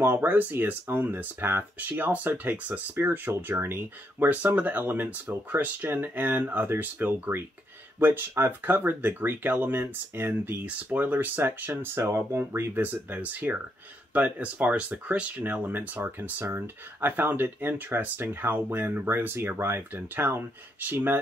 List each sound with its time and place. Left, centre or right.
0.0 s speech: right
4.3 s speech: right
10.6 s speech: right
12.8 s speech: right